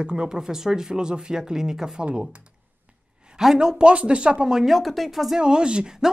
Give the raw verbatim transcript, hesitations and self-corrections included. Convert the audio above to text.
Que o meu professor de filosofia clínica falou. Ai, não posso deixar para amanhã o que eu tenho que fazer hoje. Não.